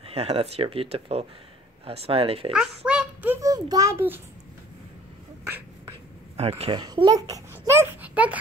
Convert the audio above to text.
Yeah, that's your beautiful smiley face. Wait, this is Daddy. Okay. Look, look, the